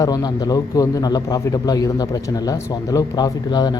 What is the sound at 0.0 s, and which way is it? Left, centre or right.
Speech, centre.